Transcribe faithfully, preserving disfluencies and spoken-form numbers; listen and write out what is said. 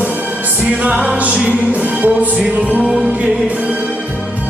Всі наші поцілунки.